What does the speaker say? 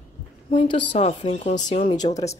Muitos sofrem com o ciúme de outras